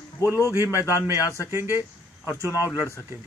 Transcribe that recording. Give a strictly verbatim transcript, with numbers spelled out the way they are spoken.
वो लोग ही मैदान में आ सकेंगे और चुनाव लड़ सकेंगे।